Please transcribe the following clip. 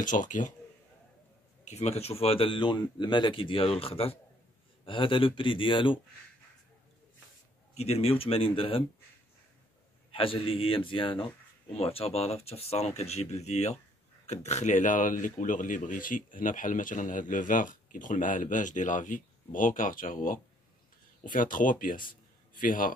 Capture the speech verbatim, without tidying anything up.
تركيا. كيف ما كتشوفوا، هذا اللون الملكي ديالو الخضر. هذا le prix ديالو كيدير مية وثمانين درهم، حاجة اللي هي مزيانه ومعتبره حتى في الصالون، كتجي بلديه، كتدخلي على les couleurs اللي بغيتي. هنا بحال مثلا هاد le vert كيدخل معاه ال beige délavé، brocart حتى هو، وفيها ثلاثة pièces فيها.